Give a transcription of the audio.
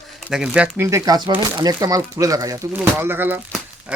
দেখেন ব্যাক প্রিন্টের কাজ পাবেন। আমি একটা মাল খুলে দেখাই, এতগুলো মাল দেখালাম।